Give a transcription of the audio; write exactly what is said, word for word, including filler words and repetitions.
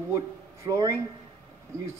Wood flooring, new.